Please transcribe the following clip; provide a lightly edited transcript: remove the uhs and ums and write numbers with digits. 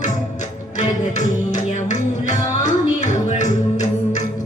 ಪ್ರಗತಿಯ ಮೂಲಾನೆ ಅವಳು.